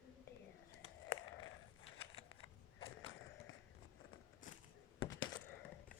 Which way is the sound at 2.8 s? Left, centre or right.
Left.